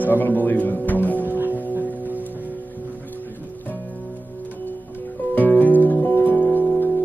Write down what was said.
So I'm going to believe it on that one.